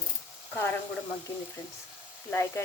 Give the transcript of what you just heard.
కారం కూడా మగ్గింది ఫ్రెండ్స్. లైక్.